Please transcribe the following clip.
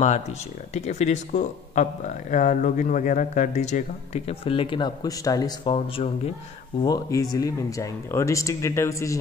मार दीजिएगा, ठीक है। फिर इसको आप लॉगिन वगैरह कर दीजिएगा, ठीक है। फिर लेकिन आपको स्टाइलिश फॉन्ट जो होंगे वो ईजिली मिल जाएंगे। और restrict data usage.